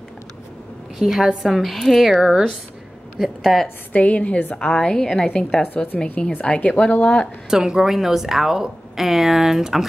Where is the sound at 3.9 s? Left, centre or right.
Left.